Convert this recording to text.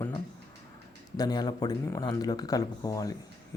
ధనియాల పొడిని మనం అందులోకి కలుపుకోవాలి.